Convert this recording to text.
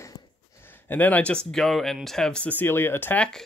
And then I just go and have Cecilia attack.